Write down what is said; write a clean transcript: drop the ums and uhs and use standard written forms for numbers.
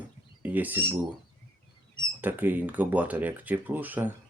Якщо був такий інкубатор, як Теплуша.